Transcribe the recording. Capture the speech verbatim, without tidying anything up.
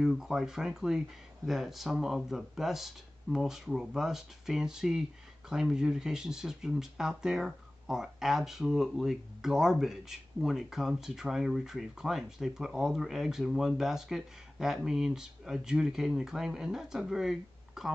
Quite frankly, that some of the best, most robust, fancy claim adjudication systems out there are absolutely garbage when it comes to trying to retrieve claims. They put all their eggs in one basket. That means adjudicating the claim, and that's a very common.